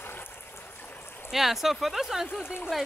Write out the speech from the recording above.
Yeah, so for those ones who think like